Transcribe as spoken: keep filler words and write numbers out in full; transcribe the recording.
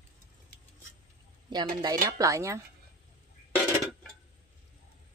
Giờ mình đậy nắp lại nha.